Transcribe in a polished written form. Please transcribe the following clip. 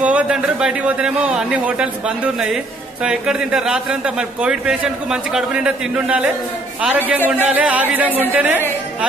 పోవద్దంటారు, బయటికి పోతేనేమో అన్ని హోటల్స్ బంద్ ఉన్నాయి. సో ఎక్కడ తింటారు రాత్రంతా? మరి కోవిడ్ పేషెంట్ కు మంచి కడుపు నిండా తిండి ఉండాలి, ఆరోగ్యంగా ఉండాలి. ఆ విధంగా ఉంటేనే.